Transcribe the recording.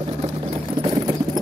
(no speech)